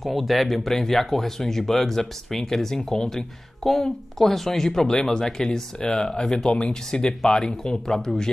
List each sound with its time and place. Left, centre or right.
0.0 s speech: centre